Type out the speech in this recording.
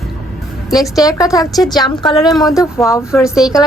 Next একটা থাকছে জাম কালারের মধ্যে। ওয়াও, এই কালার।